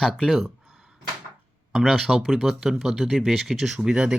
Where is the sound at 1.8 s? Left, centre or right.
Centre.